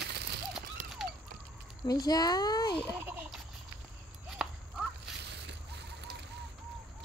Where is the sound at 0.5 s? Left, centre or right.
Centre.